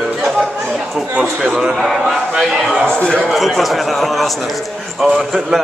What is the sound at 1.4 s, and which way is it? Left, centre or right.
A man's voice, centre.